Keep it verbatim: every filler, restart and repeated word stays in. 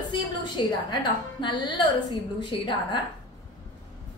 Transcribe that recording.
See blue ആണ് കേട്ടോ, നല്ലൊരു സീ ബ്ലൂ ആണ്.